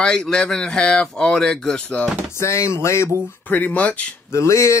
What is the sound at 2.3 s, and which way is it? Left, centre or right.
Speech, left.